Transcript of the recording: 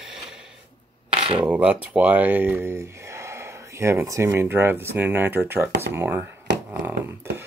So that's why you haven't seen me drive this new Nitro truck some more.